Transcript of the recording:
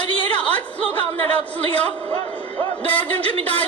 Sarıyer'e aç sloganları atılıyor. Dördüncü müdahale.